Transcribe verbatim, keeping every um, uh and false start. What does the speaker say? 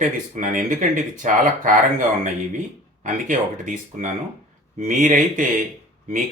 తీసుకున్నాను, ఎందుకంటే ఇది చాలా కారంగా ఉన్నాయి ఇవి, అందుకే ఒకటి తీసుకున్నాను. మీరైతే మీ.